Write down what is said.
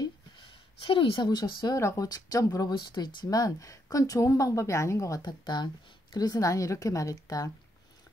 새로 이사 오셨어요? 라고 직접 물어볼 수도 있지만 그건 좋은 방법이 아닌 것 같았다. 그래서 나는 이렇게 말했다.